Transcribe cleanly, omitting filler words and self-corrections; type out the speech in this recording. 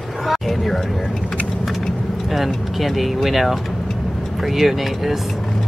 Candy around here. And candy, we know, for you, Nate, is.